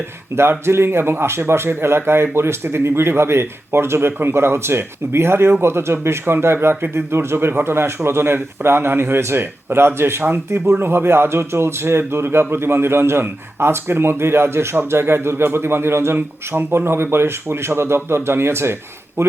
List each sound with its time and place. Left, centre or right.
0.3 s speech: right